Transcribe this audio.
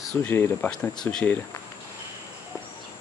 Sujeira, bastante sujeira.